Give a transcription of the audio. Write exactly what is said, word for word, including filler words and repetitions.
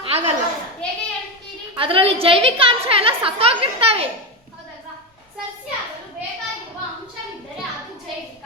ಆಗಲ್ಲ. ಹೇಗೆ ಹೇಳ್ತೀರಿ? ಅದರಲ್ಲಿ ಜೈವಿಕ ಅಂಶ ಎಲ್ಲ ಸತ್ತೋಗಿರ್ತವೆ. ಹೌದಲ್ವಾ? ಸಸ್ಯ ಆಗಲು ಬೇಕಾಗಿರುವ ಅಂಶವಿದ್ದರೆ ಅದು ಜೈವಿಕ.